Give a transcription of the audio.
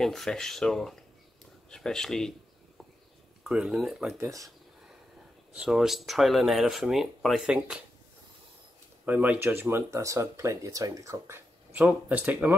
In fish, so especially grilling it like this. So it's trial and error for me, but I think by my judgment that's had plenty of time to cook. So let's take them out.